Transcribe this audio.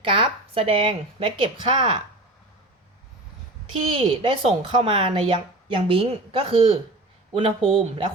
กราฟแสดงและเก็บค่า ที่ได้ส่งเข้ามาในยัง Blynk ก็คืออุณหภูมิและ